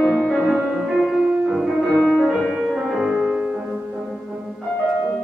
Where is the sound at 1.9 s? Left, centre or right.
Left.